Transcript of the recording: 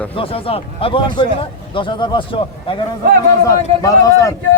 10,000, আর বলেন কইবি না, 10,500, 11,000, 12,000।